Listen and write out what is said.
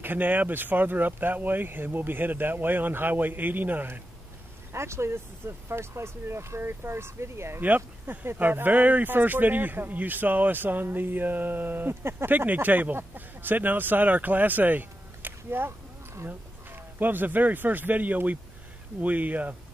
Kanab is farther up that way, and we'll be headed that way on Highway 89. Actually, this is the first place we did our very first video. Yep. Our very first video, America. You saw us on the picnic table, sitting outside our Class A. Yep. Yep. Well, it was the very first video we